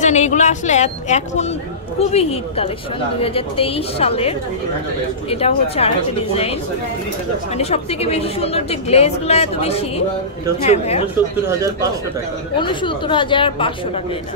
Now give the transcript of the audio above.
এইগুলো আসলে এখন খুবই হিট কালেকশন 2023 সালের। এটা হচ্ছে আরেকটা ডিজাইন, মানে সব থেকে বেশি সুন্দর যে গ্লেজগুলো এত বেশি। এটা হচ্ছে 69,500 টাকা। 69,500 টাকা এটা।